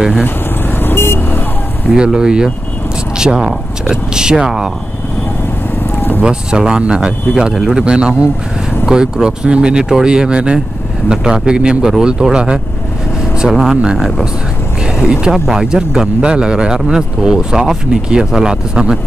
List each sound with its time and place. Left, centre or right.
0.7 s vehicle: left
2.0 s speech: centre
5.9 s a sound: left
6.2 s speech: centre
15.0 s speech: centre